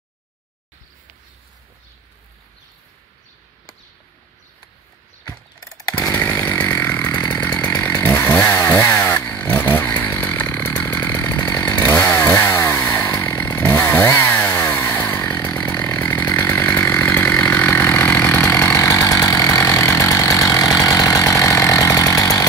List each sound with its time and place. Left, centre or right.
5.6 s chainsaw: left
5.9 s chainsaw: left